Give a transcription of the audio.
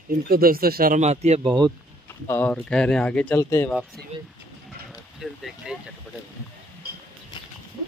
इनको दोस्तों शर्म आती है बहुत और कह रहे हैं आगे चलते हैं वापसी में और फिर देखते हैं चटपटे।